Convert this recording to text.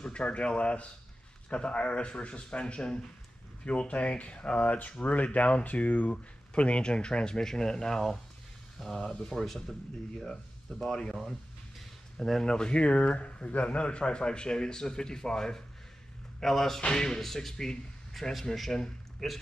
Supercharged LS. It's got the IRS rear suspension, fuel tank. It's really down to putting the engine and transmission in it now before we set the body on. And then over here, we've got another Tri-5 Chevy. This is a 55 LS3 with a 6-speed transmission. It's